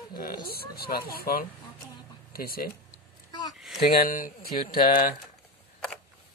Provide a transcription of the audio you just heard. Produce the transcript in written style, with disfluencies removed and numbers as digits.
100 volt DC dengan dioda.